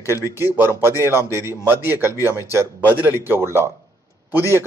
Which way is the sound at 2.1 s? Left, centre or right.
Left.